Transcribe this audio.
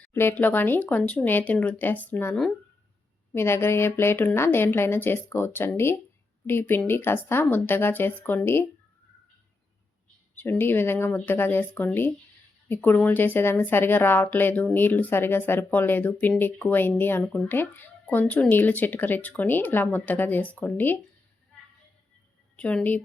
ప్లేట్లో కానీ కొంచెం నేతిని రుద్దేస్తున్నాను. మీ దగ్గర ఏ ప్లేట్ ఉన్నా దేంట్లో అయినా చేసుకోవచ్చండి. ఇప్పుడు ఈ పిండి కాస్త ముద్దగా చేసుకోండి. చూడండి, ఈ విధంగా ముద్దగా చేసుకోండి. మీ కుడుములు చేసేదానికి సరిగా రావట్లేదు, నీళ్లు సరిగా సరిపోలేదు, పిండి ఎక్కువైంది అనుకుంటే కొంచెం నీళ్ళు చిటకరించుకొని ఇలా ముద్దగా చేసుకోండి. చూడండి.